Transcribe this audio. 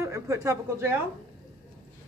And put topical gel.